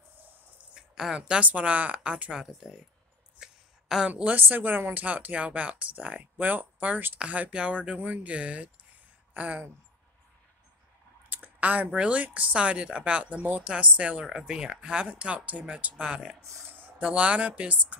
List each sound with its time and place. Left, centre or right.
0.7 s speech: centre
3.4 s a sound: centre
4.1 s speech: right
6.3 s speech: right
11.2 s speech: right
16.7 s a sound: right
17.1 s speech: right